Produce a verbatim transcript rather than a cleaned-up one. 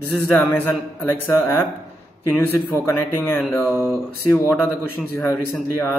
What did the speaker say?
This is the Amazon Alexa app. You can use it for connecting and uh, see what are the questions you have recently asked.